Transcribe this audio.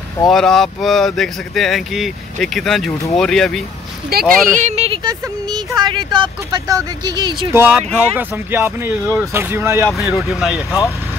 और आप देख सकते हैं कि ये कितना झूठ बोल रही है अभी। देखो ये मेरी कसम नहीं खा रहे तो आपको पता होगा कि ये झूठ तो आप खाओ कसम की आपने सब्जी बनाई, आपने रोटी बनाई है, खाओ।